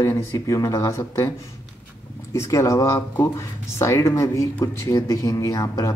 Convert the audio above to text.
यानी CPU में लगा सकते हैं। इसके अलावा आपको साइड में भी कुछ छेद दिखेंगे, यहाँ पर आप।